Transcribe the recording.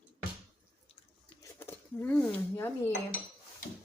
Yummy.